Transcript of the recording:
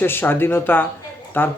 স্বাধীনতা, তার।